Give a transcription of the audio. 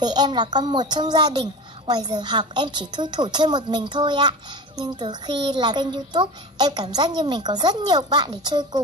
Vì em là con một trong gia đình, ngoài giờ học em chỉ thui thủi chơi một mình thôi ạ. Nhưng từ khi làm kênh YouTube, em cảm giác như mình có rất nhiều bạn để chơi cùng.